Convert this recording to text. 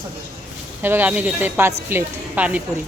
हे बघा, आम्ही घेतोय 5 प्लेट पाणीपुरी.